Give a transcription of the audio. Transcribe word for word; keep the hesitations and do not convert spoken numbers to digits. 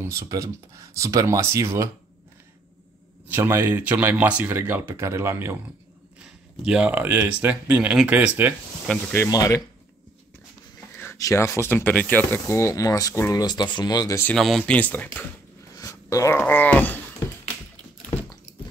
Super, super masivă. Cel mai, cel mai masiv regal pe care l-am eu. Ea, ea este. Bine, încă este, pentru că e mare. Și ea a fost împerecheată cu masculul ăsta frumos de Cinnamon Pinstripe. Ah!